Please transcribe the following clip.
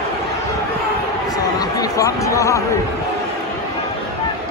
It's all happy fans now.